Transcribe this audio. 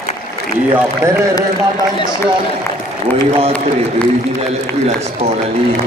Ja pererühma tantsijad võivad tribüünidel ülespoole liikuda.